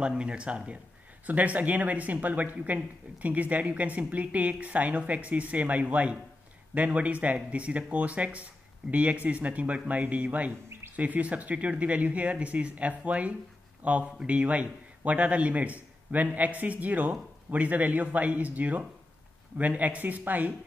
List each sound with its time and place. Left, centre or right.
0.0 s a woman's voice: centre